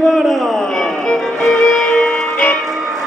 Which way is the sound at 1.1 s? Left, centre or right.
Centre.